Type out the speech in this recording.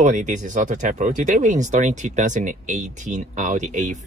This is AutoTech Pro. Today we're installing 2018 Audi A4.